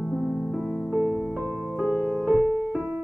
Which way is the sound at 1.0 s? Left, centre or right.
Left.